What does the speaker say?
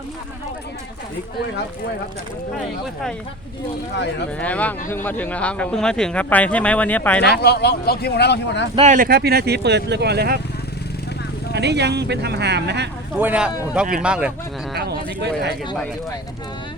นี่กล้วยครับกล้วยครับจาก ไข่กล้วยไข่ ไข่ครับ เป็นไงบ้างเพิ่งมาถึงแล้วครับ ครับเพิ่งมาถึงครับไปใช่ไหมวันนี้ไปนะ ลองชิมก่อนนะลองชิมก่อนนะ ได้เลยครับพี่นาทีเปิดเลยก่อนเลยครับ อันนี้ยังเป็นทำหามนะฮะ กล้วยเนี่ยผมชอบกินมากเลย ครับผมนี่กล้วยไข่ กินมากเลย ด้วย